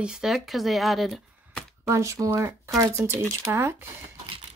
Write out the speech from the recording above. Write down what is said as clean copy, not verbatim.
Thick because they added a bunch more cards into each pack.